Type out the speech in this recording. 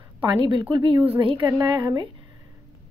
पानी बिल्कुल भी यूज़ नहीं करना है हमें।